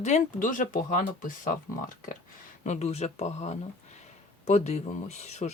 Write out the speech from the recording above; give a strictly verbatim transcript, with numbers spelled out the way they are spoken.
Один дуже погано писав маркер. Ну, дуже погано. Подивимось, що ж.